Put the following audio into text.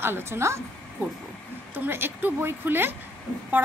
আলোচনা করব। তোমরা একটু বই খুলে।